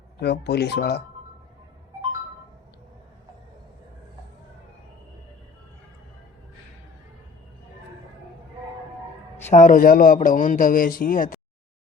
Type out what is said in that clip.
જો પોલીસવાળા. સારું, ચાલો આપણે on the way છીએ.